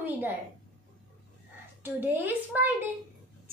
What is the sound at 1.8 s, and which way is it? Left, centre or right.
Speech, centre.